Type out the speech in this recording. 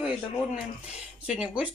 Довольные. Сегодня гости.